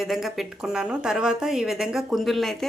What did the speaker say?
విధంగా పెట్టుకున్నాను. తర్వాత ఈ విధంగా కుందులను అయితే